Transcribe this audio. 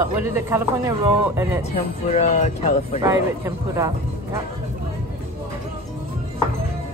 What is it? California roll, and it's tempura California roll. fried With tempura. Yep.